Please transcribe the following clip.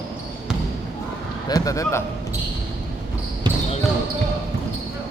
됐다, 됐다. 아이고.